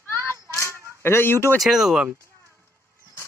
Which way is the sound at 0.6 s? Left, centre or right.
Right.